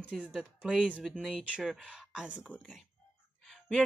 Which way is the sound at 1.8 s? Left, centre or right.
Right.